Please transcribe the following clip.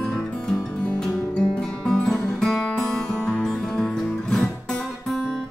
(no speech)